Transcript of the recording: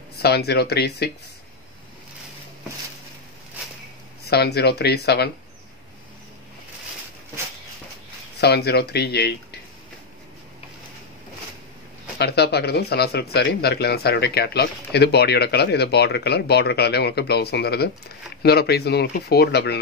7036, 7037, 7038. அடுத்தா பார்க்குறதும் சனா silk sorry. இந்த இருக்கிற சாரியோட கேட்லாக். இது பாடியோட கலர், இது border colour. Border கலர்லேயே உங்களுக்கு ப்ளவுஸ் வந்துடுது. இதோட ப்ரைஸ் வந்து உங்களுக்கு 499.